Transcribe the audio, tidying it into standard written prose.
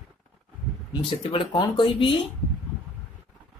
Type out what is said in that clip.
ମୁଁ ସେତେବେଳେ କ'ଣ କହିବି?